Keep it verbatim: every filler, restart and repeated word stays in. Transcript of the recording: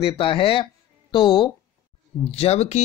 देता है। तो जबकि।